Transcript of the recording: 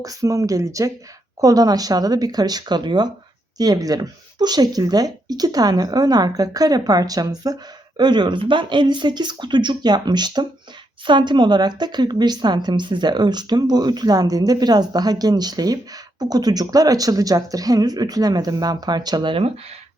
Kısmım gelecek. Koldan aşağıda da bir karış kalıyor diyebilirim. Bu şekilde iki tane ön arka kare parçamızı örüyoruz. Ben 58 kutucuk yapmıştım. Santim olarak da 41 santim size ölçtüm. Bu ütülendiğinde biraz daha genişleyip bu kutucuklar açılacaktır. Henüz ütülemedim ben parçalarımı.